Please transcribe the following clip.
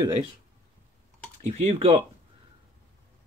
This, if you've got